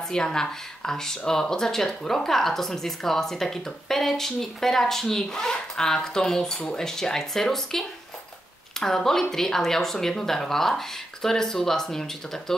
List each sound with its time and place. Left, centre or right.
0.1 s speech: centre